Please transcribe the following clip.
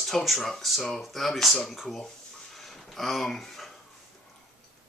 Tow truck, so that'll be something cool.